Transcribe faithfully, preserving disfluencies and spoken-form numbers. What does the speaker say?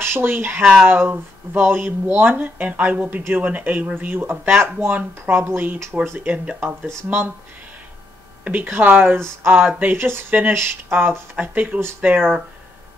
Actually have volume one, and I will be doing a review of that one probably towards the end of this month, because uh, they just finished, uh, I think it was their